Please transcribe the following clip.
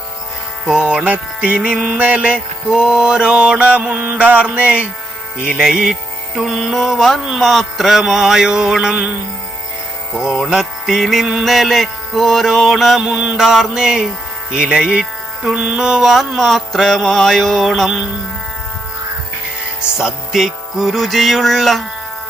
ഓണത്തിനിന്നലെ ഓരോണമുണ്ടാർന്നേ, ഇലയിട്ടുണ്ണുവാൻ മാത്രമായോണം. ഓണത്തിനിന്നലെ ഓരോണമുണ്ടാർന്നേ, ഇലയിട്ടുണ്ണുവാൻ മാത്രമായോണം. സദ്യക്കുരുചിയുള്ള.